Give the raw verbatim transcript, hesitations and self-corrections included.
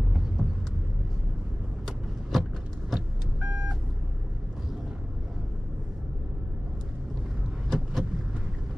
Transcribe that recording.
(no speech)